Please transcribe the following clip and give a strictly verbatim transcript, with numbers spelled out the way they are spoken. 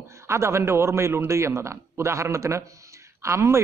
അത് അവന്റെ ഓർമ്മയിലുണ്ട് എന്നതാണ്. ഉദാഹരണത്തിന് അമ്മ.